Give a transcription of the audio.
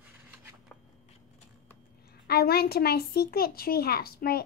I went to my secret treehouse. My